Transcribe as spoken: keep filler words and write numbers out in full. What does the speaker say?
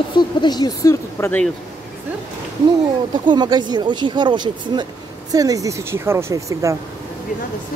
Тут, подожди, сыр тут продают. Сыр? Ну, такой магазин, очень хороший. Цены, цены здесь очень хорошие всегда. Тебе надо сыр?